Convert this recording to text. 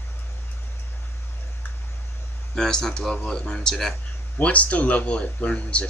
No, that's not the level it learns it at. What's the level it learns it